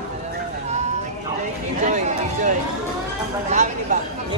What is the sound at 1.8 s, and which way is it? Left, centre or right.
Run, right.